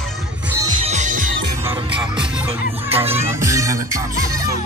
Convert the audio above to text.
Been about to pop up before you was brought it. I've been having ops before.